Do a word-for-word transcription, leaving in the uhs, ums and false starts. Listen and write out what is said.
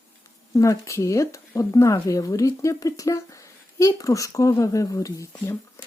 Накид, одна виворітня петля і пружкова виворітня.